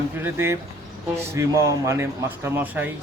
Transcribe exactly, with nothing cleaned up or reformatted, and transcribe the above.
দেব, শ্রীম মানে মাস্টারমশাই।